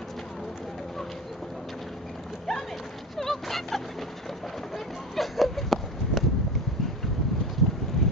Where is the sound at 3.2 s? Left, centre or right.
Centre.